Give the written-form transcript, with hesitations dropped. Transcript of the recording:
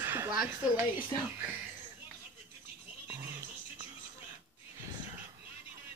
Blocks the light, so.